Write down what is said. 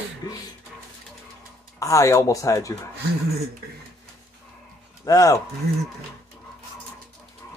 I almost had you. No.